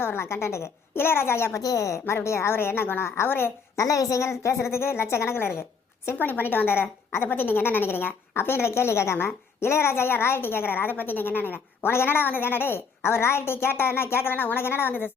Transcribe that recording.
வரலாம் கண்டென்ட்டுக்கு. இளையராஜா ஐயா பற்றி மறுபடியும் அவர் என்ன குணம், அவர் நல்ல விஷயங்கள் பேசுறதுக்கு லட்சக்கணக்கில் இருக்குது. சிம்பனி பண்ணிட்டு வந்தாரு, அதை பற்றி நீங்கள் என்ன நினைக்கிறீங்க அப்படின்ற கேள்வி கேட்காம இளையராஜா ஐயா ராயல்ட்டி கேட்குறாரு, அதை பற்றி நீங்கள் என்ன நினைக்கிறீங்க? உனக்கு என்னடா வந்தது? என்னடா அவர் ராயல்ட்டி கேட்டா என்ன கேட்கலன்னா உனக்கு என்னடா வந்தது?